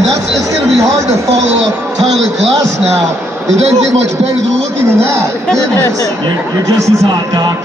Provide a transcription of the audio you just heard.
It's going to be hard to follow up Tyler Glasnow. It doesn't get much better than looking than that. Goodness. You're just as hot, Doc.